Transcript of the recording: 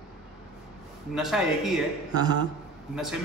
नशा एक ही है। हाँ हाँ। नशे।